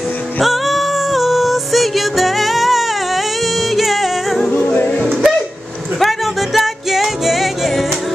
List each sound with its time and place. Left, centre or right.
0.4 s female singing: centre
3.7 s music: centre
4.5 s music: left
4.9 s music: centre